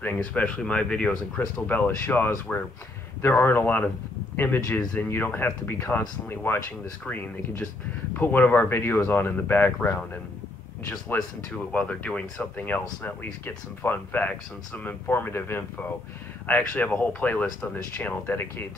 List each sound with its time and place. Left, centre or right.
0.0 s speech: left
11.1 s speech: centre